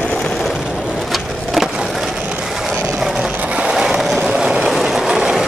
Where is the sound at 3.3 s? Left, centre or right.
Right.